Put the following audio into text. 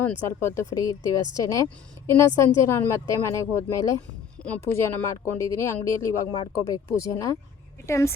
ಒಂದು ಸ್ವಲ್ಪ ಹೊತ್ತು ಫ್ರೀ ಇರ್ತೀವಿ ಅಷ್ಟೇ. ಇನ್ನು ಸಂಜೆ ನಾನು ಮತ್ತೆ ಮನೆಗೆ ಹೋದ್ಮೇಲೆ ಪೂಜೆನ ಮಾಡ್ಕೊಂಡಿದ್ದೀನಿ. ಅಂಗಡಿಯಲ್ಲಿ ಇವಾಗ ಮಾಡ್ಕೋಬೇಕು ಪೂಜೆನ. ಐಟಮ್ಸ್.